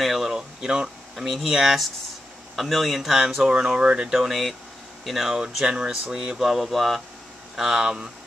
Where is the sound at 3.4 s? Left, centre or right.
Centre.